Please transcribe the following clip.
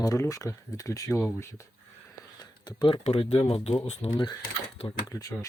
Релюшка відключила вихід. Тепер перейдемо до основних. Так, виключаю.